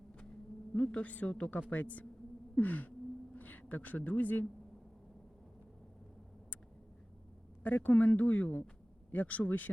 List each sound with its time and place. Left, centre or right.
0.8 s a man's voice: left
7.6 s speech: left